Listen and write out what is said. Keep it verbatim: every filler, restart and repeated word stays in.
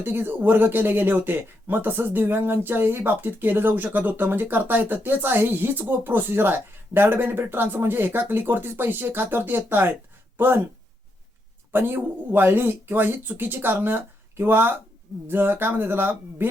वर्ग केले गेले होते. मग तसंच दिव्यांगांच्याही बाबतीत केलं जाऊ शकत होतं, म्हणजे करता येतं. तेच आहे, हीच गो प्रोसिजर आहे. Direct benefit transfer म्हणजे एका क्लिकवरतीच पैसे खात्यावरती येत आहेत. पण पण ही वाळली किंवा ही चुकीची कारणं किंवा ज काय म्हणतात त्याला बिन.